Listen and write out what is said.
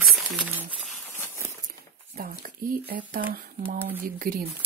Растение. Так, и это Мауди Грин.